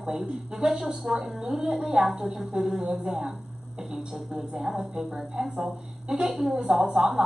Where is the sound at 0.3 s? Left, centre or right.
Centre.